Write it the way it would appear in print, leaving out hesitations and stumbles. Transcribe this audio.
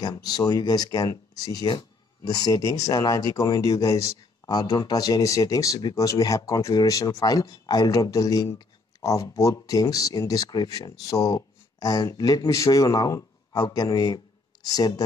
So you guys can see here the settings, and I recommend you guys don't touch any settings because we have configuration file. I'll drop the link of both things in description. So, and let me show you now how can we set the